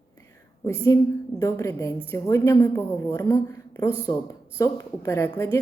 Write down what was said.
Усім добрий день! Сьогодні ми поговоримо про SOP. SOP у перекладі.